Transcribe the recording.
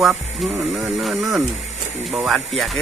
วับ เนิ่นเนิ่นเนิ่น บ่หวานเปียก